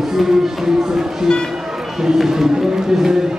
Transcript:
46 43 vítěze.